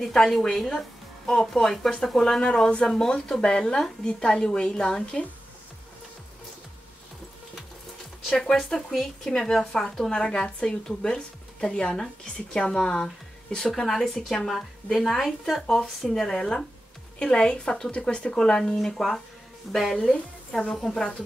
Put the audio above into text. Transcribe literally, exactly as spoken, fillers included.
Di Tally Weijl. Ho poi questa collana rosa molto bella di Tally Weijl anche. C'è questa qui che mi aveva fatto una ragazza youtuber italiana che si chiama, il suo canale si chiama The Night of Cinderella, e lei fa tutte queste collanine qua belle, e avevo comprato.